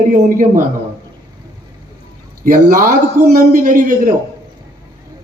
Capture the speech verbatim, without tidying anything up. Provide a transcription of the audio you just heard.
ನಡೆಯುವವನಿಗೆ ಮಾನವ ಅಂತ. ಎಲ್ಲದಕ್ಕೂ ನಂಬಿ ನಡಿಬೇಕ್ರಿ ಅವ.